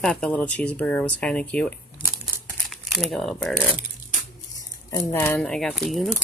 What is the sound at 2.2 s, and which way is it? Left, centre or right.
Crumpling, centre.